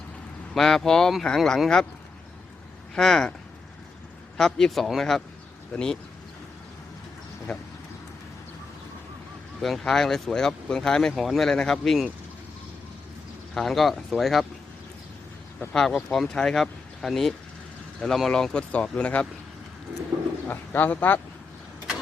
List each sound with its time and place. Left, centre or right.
0.5 s speech: centre
2.9 s speech: centre
4.4 s speech: centre
7.5 s speech: centre
9.6 s speech: centre
13.5 s speech: centre
15.7 s speech: centre
20.5 s speech: left